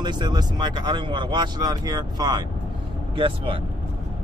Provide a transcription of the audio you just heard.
They said, listen, Micah, I don't even want to watch it on here. Fine. Guess what?